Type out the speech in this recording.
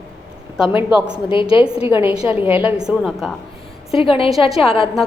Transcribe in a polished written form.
Comment बॉक्समध्ये जय श्री गणेशा लिहायला विसरू नका. श्री गणेशाची आराधना.